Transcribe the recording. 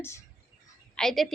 అయితే.